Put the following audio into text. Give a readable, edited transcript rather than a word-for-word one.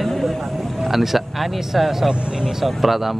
Anissa. Anissa Shop, ini shop. Pratama.